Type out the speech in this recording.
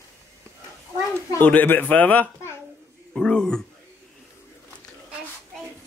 Hold it a bit further. Hello.